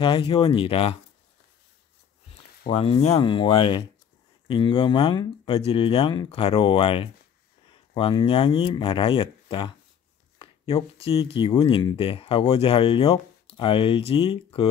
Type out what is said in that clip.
자현이라. 왕양왈 임금왕 어질량 가로왈. 왕양이 말하였다. 욕지기군인데 하고자 할 욕 알지.